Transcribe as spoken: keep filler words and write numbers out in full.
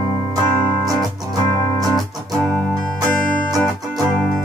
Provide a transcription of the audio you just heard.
(no speech)